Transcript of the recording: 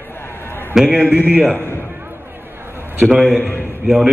နိုင်ငံသီးသီးကကျွန်တော်ရဲ့ရောင်။